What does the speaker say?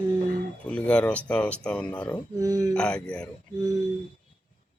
పులిగారు వస్తా వస్తా ఉన్నారు, ఆగారు.